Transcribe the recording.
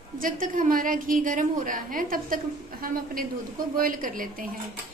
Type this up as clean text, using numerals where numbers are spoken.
जब तक हमारा घी गर्म हो रहा है तब तक हम अपने दूध को बॉईल कर लेते हैं।